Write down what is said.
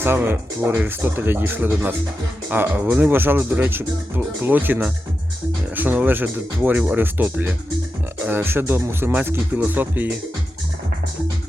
Саме твори Аристотеля дійшли до нас. А вони вважали, до речі, Плотіна, що належить до творів Аристотеля. Ще до мусульманської філософії.